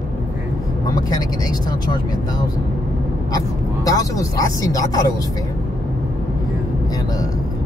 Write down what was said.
Okay. My mechanic in H-Town charged me 1,000. 1,000 was, I thought it was fair. Yeah. And